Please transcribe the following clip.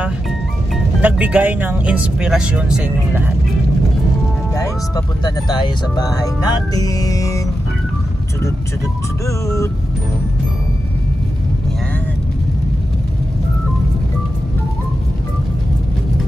Nagbigay ng inspirasyon sa inyong lahat. Yan guys, papunta na tayo sa bahay natin. Chudut, chudut, chudut. Yan.